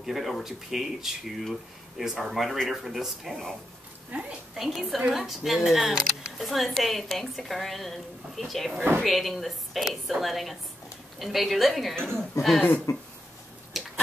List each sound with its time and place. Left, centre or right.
0.0 s speech: centre
4.6 s speech: centre
12.9 s speech: left
13.7 s a sound: centre